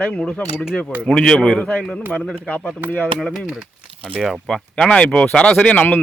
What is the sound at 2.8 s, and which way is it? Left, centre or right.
Speech, right.